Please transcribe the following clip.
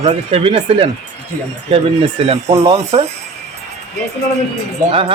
আপনারা কি কেবিনে ছিলেন? কেবিনে ছিলেন। কোন লঞ্চে? হ্যাঁ।